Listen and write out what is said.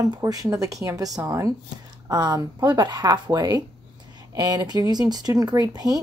Portion of the canvas on, probably about halfway. And if you're using student grade paint,